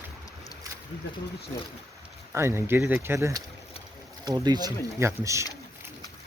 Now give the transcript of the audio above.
Aynen geri zekalı olduğu için yapmış.